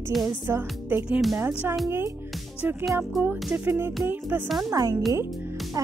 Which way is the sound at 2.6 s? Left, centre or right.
Right.